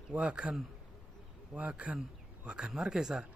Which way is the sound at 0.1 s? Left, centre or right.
Right.